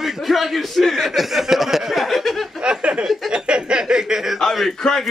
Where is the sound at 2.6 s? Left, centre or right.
Right.